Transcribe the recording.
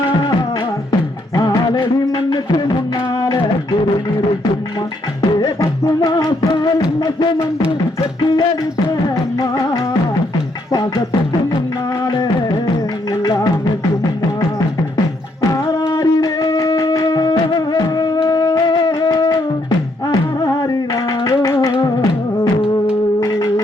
ஆலடி மண்ணுக்கு முன்னால திருநீரு சும்மா. ஏ 10 மாசம் என்ன சுமந்து பெத்தி எடுத்த அம்மா, பாசத்துக்கு முன்னாலே எல்லாமே சும்மா. ஆராரிரோ ஆராரிராரோ.